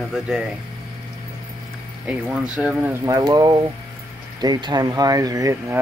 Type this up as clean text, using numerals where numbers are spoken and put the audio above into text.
Of the day. 817 is my low. Daytime highs are hitting.